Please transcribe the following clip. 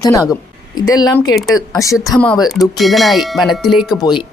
ഇതെല്ലാം കേട്ട് അശ്വത്ഥാമാവ് ദുഃഖിതനായി വനത്തിലേക്ക് പോയി.